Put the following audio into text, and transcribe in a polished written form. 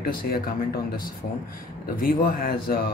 To say a comment on this phone, Vivo has